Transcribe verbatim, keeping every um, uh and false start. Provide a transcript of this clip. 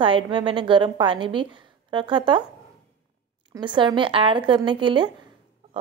Side में मैंने गर्म पानी भी रखा था मिसल में ऐड करने के लिए।